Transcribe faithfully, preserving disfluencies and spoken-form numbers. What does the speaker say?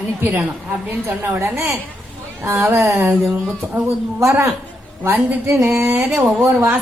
அனுப்பிடணும் அப்படின்னு சொன்ன உடனே அவ வரான். வந்துட்டு நேரே ஒவ்வொரு வாச.